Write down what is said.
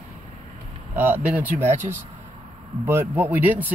Been in 2 matches. But what we didn't see